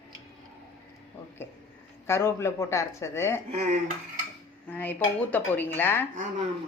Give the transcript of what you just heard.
Okay, கருவேப்பிலை போட்டு அரைச்சது. இப்போ ஊற்ற போகிறீங்களா? ஆமாம் ஆமாம்.